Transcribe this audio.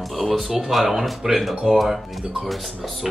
But it was so hot. I wanted to put it in the car, make the car smell so